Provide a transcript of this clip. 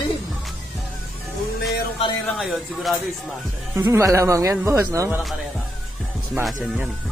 Kung mayroong karera ngayon, sigurado smash. Malamang yan, boss, no? Kung walang karera. Smashan yan.